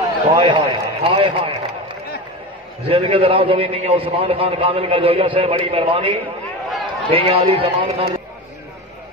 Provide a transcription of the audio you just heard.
हाय हाय हाय हाय, जिंदगी दराज हुई मियां उस्मान खान कामिल का जोया से बड़ी मेहरबानी। मियां अली जमान खान।